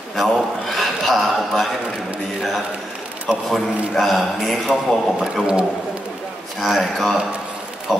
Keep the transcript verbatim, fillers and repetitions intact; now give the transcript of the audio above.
แล้วพาผมมาให้ดูถึงวันนี้นะครับ ขอบคุณอ่าวันนี้ครอบครัวผมมาดู ใช่ก็ ขอบ